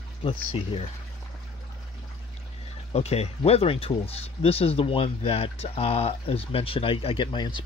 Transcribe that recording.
Let's see here. Okay, weathering tools. This is the one that, as mentioned, I get my